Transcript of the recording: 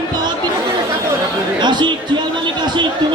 Ashiq, chair মালিক আশিক, তুমি।